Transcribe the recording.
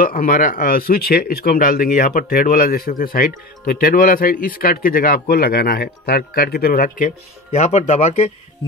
हमारा स्विच है इसको हम डाल देंगे यहाँ पर थर्ड वाला जैसे साइड, तो थर्ड वाला साइड इस कार्ड की जगह आपको लगाना है। थर्ड कार्ड की तरफ रख के यहाँ पर दबा के।